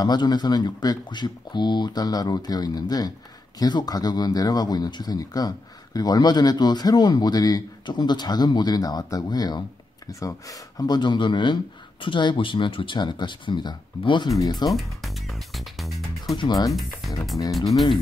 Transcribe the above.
아마존에서는 699달러로 되어 있는데 계속 가격은 내려가고 있는 추세니까, 그리고 얼마 전에 또 새로운 모델이 조금 더 작은 모델이 나왔다고 해요. 그래서 한 번 정도는 투자해 보시면 좋지 않을까 싶습니다. 무엇을 위해서? 소중한 여러분의 눈을.